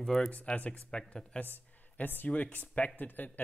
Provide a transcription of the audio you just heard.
Works as expected, as you expected it.